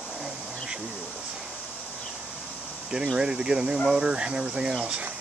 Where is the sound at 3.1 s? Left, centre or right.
Centre.